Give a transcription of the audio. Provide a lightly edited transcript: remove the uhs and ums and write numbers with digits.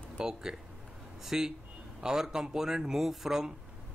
Okay, see, our component move from